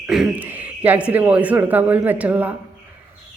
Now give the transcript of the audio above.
എനിക്ക് actually voice കൊടുക്കാൻ പോലും പറ്റില്ല.